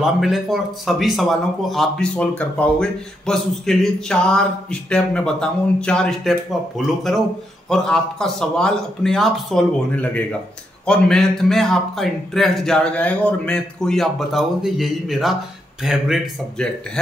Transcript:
मिलेगा और सभी सवालों को आप भी सॉल्व कर पाओगे। बस उसके लिए 4 स्टेप मैं बताऊंगा, उन 4 स्टेप को आप फॉलो करो और आपका सवाल अपने आप सॉल्व होने लगेगा और मैथ में आपका इंटरेस्ट जाग जाएगा और मैथ को ही आप बताओगे यही मेरा फेवरेट सब्जेक्ट है।